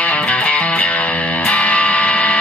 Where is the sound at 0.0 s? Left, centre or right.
Left.